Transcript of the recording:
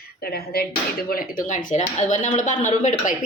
കേട്ടോ. അത് ഇതുപോലെ ഇതും കാണിച്ചു തരാം. അതുപോലെ നമ്മൾ ബർണറും വെടുപ്പായി.